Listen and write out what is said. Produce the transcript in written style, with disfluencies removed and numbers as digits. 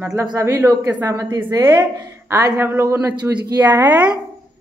मतलब सभी लोग के सहमति से आज हम लोगों ने चूज किया है।